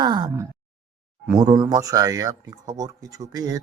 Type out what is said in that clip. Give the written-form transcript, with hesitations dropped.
মোড়ল মশাই, আপনি খবর কিছু পেয়ে?